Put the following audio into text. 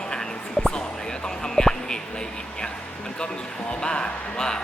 อ่านหนังสือสอบอะไรก็ต้องทำงานเพจอะไรอีกเงี้ยมันก็มีท้อบ้างแต่ว่า